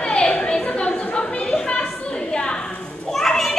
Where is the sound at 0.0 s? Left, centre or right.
Left.